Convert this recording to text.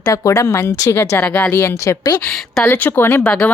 కూడా మంచిగా జరగాలి అని చెప్పి తలుచుకొని.